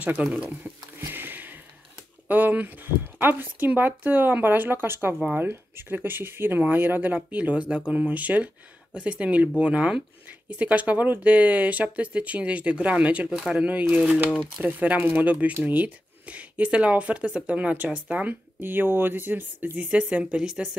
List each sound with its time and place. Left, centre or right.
0.0 s a sound: right
2.2 s speech: right
13.7 s speech: right
18.1 s speech: right; by 20.7 s centre